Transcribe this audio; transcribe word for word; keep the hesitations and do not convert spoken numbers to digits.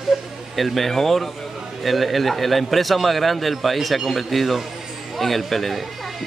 El mejor, el, el, la empresa más grande del país se ha convertido en el P L D.